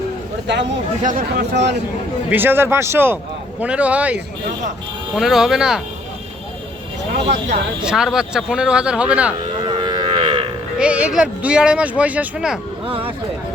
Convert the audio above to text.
20,500। 15 হয়? 15 হবে না? ষাঁড় বাচ্চা 15,000 হবে না? এগুলার 2-2.5 মাস বয়স আসবে না? হ্যাঁ, আসবে।